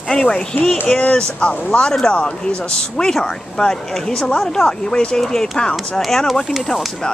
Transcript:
Anyway, he is a lot of dog. He's a sweetheart, but he's a lot of dog. He weighs 88 pounds. Anna, what can you tell us about